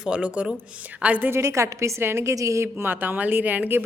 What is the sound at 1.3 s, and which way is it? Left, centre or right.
A woman's voice, right.